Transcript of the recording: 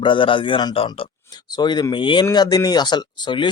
Brother అది అని అంటూ ఉంటారు. సో ఇది మెయిన్గా దీన్ని అసలు సొల్యూషన్.